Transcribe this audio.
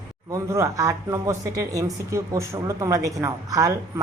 বন্ধুরা, 8 নম্বর সেটের এমসিকিউ প্রশ্নগুলো তোমরা দেখে নাও। আল।